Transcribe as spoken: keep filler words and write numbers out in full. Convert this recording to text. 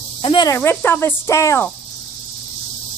And then I ripped off his tail.